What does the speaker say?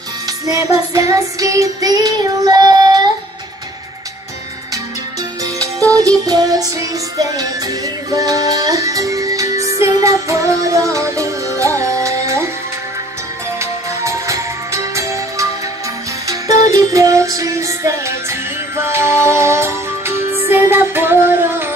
З неба засвітила, тоді пречиста діва сина породила. Тоді пречиста діва сина породила.